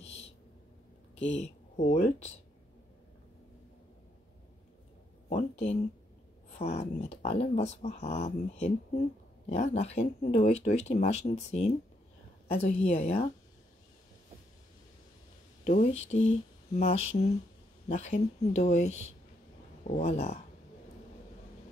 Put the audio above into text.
Geholt und den Faden mit allem, was wir haben, hinten, ja, nach hinten durch die Maschen ziehen. Also hier, ja, durch die Maschen nach hinten durch, voila.